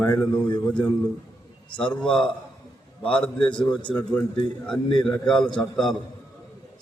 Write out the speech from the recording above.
మహిళలు, యువజనులు, సర్వ భారతదేశంలో వచ్చినటువంటి అన్ని రకాల చట్టాలు.